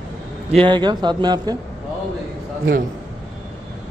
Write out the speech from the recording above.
ये है क्या साथ में आपके? हाँ।